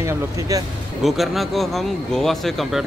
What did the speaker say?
हम लोग, ठीक है। गोकर्णा को हम गोवा से कंपेयर।